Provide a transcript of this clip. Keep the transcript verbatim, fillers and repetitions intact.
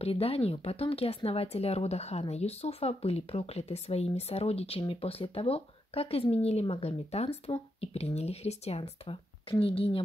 Преданию, потомки основателя рода хана Юсуфа были прокляты своими сородичами после того, как изменили магометанству и приняли христианство. Княгиня.